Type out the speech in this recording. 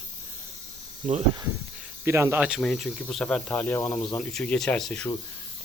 Bunu bir anda açmayın çünkü bu sefer tahliye vanamızdan 3'ü geçerse şu.